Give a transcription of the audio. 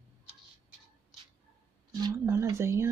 Nó là giấy.